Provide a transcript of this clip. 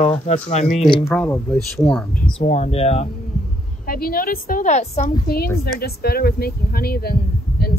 That's what I mean. They probably swarmed. Swarmed, yeah. Have you noticed though that some queens, they're just better with making honey than in